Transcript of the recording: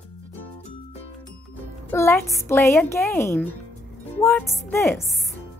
Let's play a game. What's this?